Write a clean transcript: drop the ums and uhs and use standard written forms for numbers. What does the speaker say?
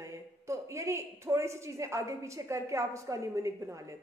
हैं। तो यानी थोड़ी सी चीजें आगे पीछे करके आप उसका निमोनिक बना लेते।